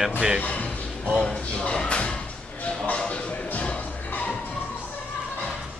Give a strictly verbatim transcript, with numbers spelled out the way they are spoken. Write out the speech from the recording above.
Epic. Oh, you know.